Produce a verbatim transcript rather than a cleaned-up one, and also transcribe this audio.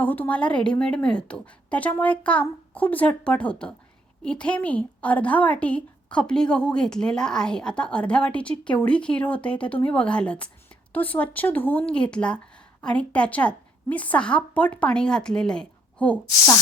गहू तुम्हाला रेडीमेड मिळतो, त्याच्यामुळे काम खूप झटपट होतं. इथे मी अर्धा वाटी खपली गहू घेतलेला आहे. आता अर्ध्या वाटीची केवढी खीर होते ते तुम्ही बघालच. तो स्वच्छ धुवून घेतला आणि त्याच्यात मी सहा पट पाणी घातलेलं आहे. हो, सहा.